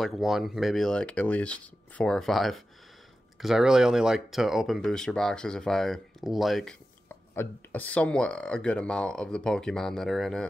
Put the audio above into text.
Like one, maybe like at least 4 or 5. Because I really only like to open booster boxes if I like a somewhat a good amount of the Pokemon that are in it.